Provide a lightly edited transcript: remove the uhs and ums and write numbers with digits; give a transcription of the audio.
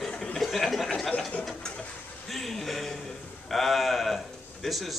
This is